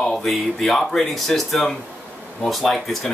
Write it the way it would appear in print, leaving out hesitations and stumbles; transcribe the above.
The operating system, most likely it's going to